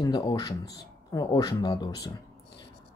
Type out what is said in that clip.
In the oceans. Ocean daha doğrusu.